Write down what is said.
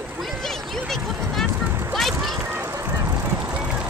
When did you become the master of biking?